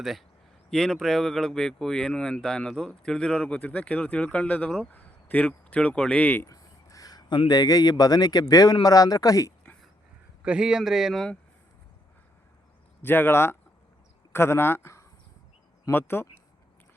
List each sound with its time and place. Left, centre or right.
0.0 s speech: centre; by 6.4 s left
6.5 s speech: left
10.4 s speech: centre
13.0 s speech: left